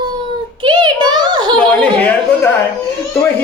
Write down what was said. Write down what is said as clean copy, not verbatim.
কি এটা? মানে হেয়ার কোথায় তোমার?